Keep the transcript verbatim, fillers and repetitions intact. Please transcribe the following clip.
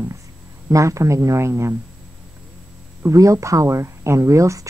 Not from ignoring them. Real power and real strength.